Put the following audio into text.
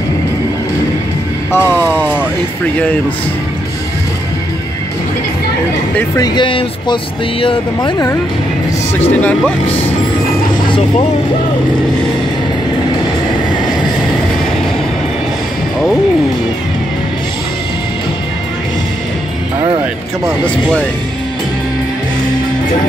Oh, 8 free games. 8 free games plus the minor. 69 bucks so far. Oh. All right, come on, let's play.